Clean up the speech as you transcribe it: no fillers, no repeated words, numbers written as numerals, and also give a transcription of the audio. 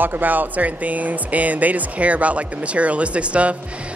Talk about certain things, and they just care about like the materialistic stuff.